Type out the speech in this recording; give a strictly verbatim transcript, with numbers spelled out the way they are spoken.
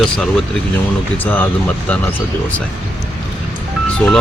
सार्वत्रिक निवडणुकीचा आज मतदानाचा दिवस आहे. सोलापूर.